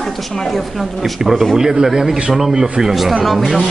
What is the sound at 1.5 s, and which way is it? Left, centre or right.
A man's voice, centre.